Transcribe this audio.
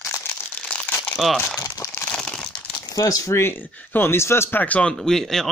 First three. Come on, these first packs aren't